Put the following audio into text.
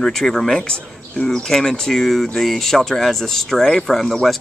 Retriever mix who came into the shelter as a stray from the West